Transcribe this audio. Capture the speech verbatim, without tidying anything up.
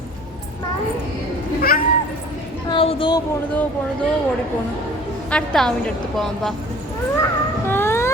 ആ, ദോ പോണു, ദോ പോണു, ദോ ഓടിപ്പോണു. അടുത്ത ആവിന്റെ അടുത്ത് പോവാം, വാ. ആ.